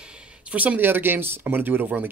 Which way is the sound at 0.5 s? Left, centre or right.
Right.